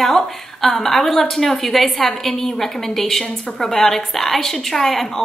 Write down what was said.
Out. I would love to know if you guys have any recommendations for probiotics that I should try. I'm